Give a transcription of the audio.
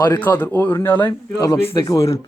Harikadır. O ürünü alayım. Biraz Ablam sizdeki o ürün.